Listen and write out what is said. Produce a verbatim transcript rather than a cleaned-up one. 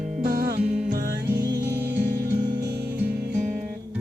บ้างไหม